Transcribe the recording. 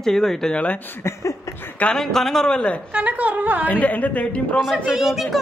ചെയ്തു കേട്ടോ ഞങ്ങളെ. കനം കുറവല്ലേ? കനം കുറവാണ്. എന്റെ 13 Pro Max.